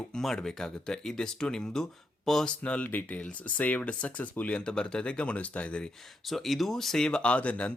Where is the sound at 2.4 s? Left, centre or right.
Left.